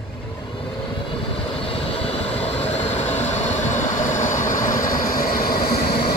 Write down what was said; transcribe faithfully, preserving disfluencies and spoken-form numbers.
(no speech)